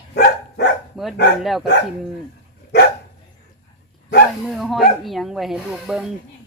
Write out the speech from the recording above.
เมิดบุญแล้วก็ทิม ห้อยมือห้อยเอียงไว้ให้ลูกเบิง